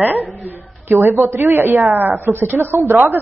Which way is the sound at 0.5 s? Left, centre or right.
Right.